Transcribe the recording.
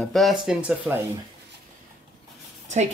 Burst into flame. Take